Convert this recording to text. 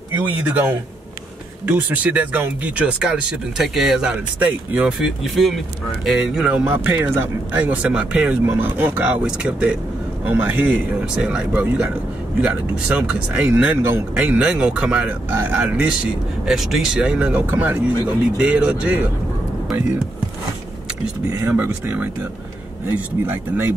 You either gonna do some shit that's gonna get you a scholarship and take your ass out of the state. You know, you feel me? Right. And you know, my parents, I ain't gonna say my parents, but my uncle always kept that on my head. You know what I'm saying? Like, bro, you gotta do something, cause ain't nothing gonna come out of this shit. That street shit, ain't nothing gonna come out of you. You gonna be dead or jail. Right here used to be a hamburger stand right there. And it used to be like the neighbor.